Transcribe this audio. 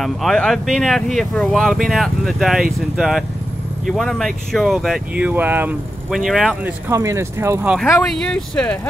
I've been out here for a while. I've been out in the days, and you want to make sure that you, when you're out in this communist hellhole. How are you, sir?